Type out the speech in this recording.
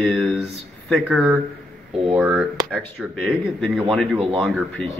Is thicker or extra big, then you'll want to do a longer preheat.